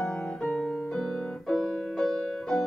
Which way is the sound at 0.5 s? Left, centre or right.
Centre.